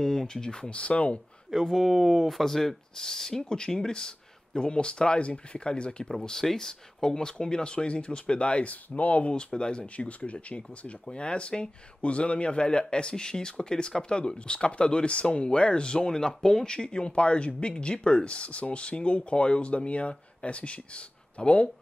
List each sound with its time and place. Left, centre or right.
0.0 s speech: centre
0.7 s speech: left
1.5 s speech: centre; by 6.0 s left
6.0 s speech: centre; by 9.3 s left
9.3 s speech: left